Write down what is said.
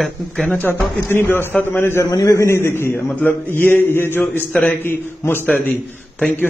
कहना चाहता हूँ, इतनी व्यवस्था तो मैंने जर्मनी में भी नहीं देखी है। मतलब ये जो इस तरह की मुस्तैदी। Thank you.